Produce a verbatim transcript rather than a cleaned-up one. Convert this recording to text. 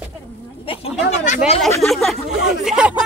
Vela.